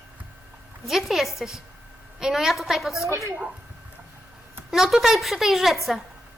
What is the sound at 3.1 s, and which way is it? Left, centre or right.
Speech, right.